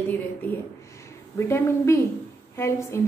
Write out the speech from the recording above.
रहती है। Vitamin B helps in